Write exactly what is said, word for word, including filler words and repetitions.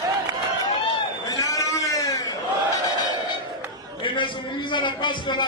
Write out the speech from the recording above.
Vijana we, nimezungumza na Pastor.